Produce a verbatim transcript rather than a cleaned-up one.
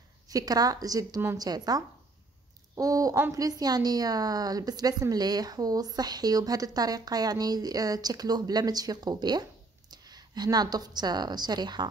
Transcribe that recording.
فكرة جد ممتازة، و en plus يعني آه، البسباس مليح وصحي، وبهذه الطريقة يعني آه، تاكلوه بلا ما تفيقوا به. هنا ضفت شريحة.